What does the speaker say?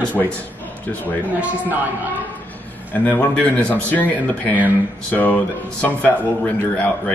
Just wait. Just wait. And there's just gnawing on it. And then what I'm doing is I'm searing it in the pan so that some fat will render out, right?